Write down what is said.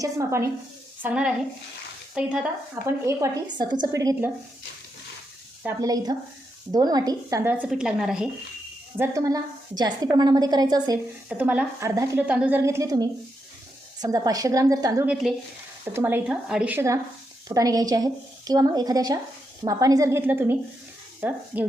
मापाने सांगणार आहे. तर इथं आता आपण 1 वाटी सतूचं पीठ घेतलं तर आपल्याला इथं 2 वाटी तांदळाचं पीठ लागणार आहे. जर तुम्हाला जास्ती प्रमाणामध्ये करायचं असेल तर तुम्हाला अर्धा किलो तांदूळ जर घेतले तुम्ही, समजा 500 ग्राम जर तांदूळ घेतले तर तुम्हाला इथं 250 ग्राम फुटाणे घ्यायचे आहेत, किंवा मग एखाद्या अशा मापाने जर घेतलं तुम्ही तर घेऊ.